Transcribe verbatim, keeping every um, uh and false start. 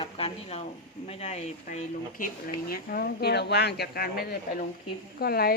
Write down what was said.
กับการที่เราไม่ได้ไปลงคลิปอะไรเงี้ย ที่เราว่างจากการไม่ได้ไปลงคลิป ก็ไลฟ์